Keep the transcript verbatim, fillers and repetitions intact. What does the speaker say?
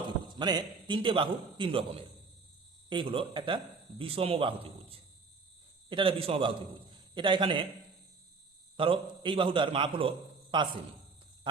ত্রিভুজ, মানে তিনটে বাহু তিন রকমের। এই হলো একটা বিষমবাহু ত্রিভুজ, এটা একটা বিষমবাহু ত্রিভুজ। এটা এখানে ধরো এই বাহুটার মাপ হলো পাঁচ সেমি।